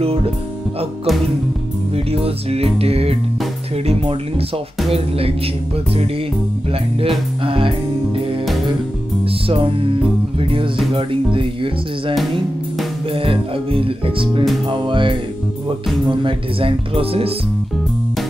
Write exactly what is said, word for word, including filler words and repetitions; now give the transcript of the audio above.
Upload upcoming videos related three D modeling software like Shapr three D, Blender, and uh, some videos regarding the U X designing, where I will explain how I working on my design process.